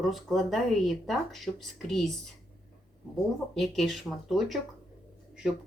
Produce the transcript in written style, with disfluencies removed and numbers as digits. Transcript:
Розкладаю її так, щоб скрізь був якийсь шматочок, щоб